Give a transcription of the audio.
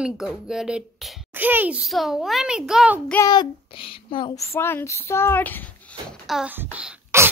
Let me go get it. Okay, so let me go get my friend's sword.